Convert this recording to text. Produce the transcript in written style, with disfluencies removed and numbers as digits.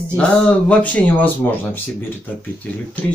Здесь. Да, вообще невозможно в Сибири топить электричеством.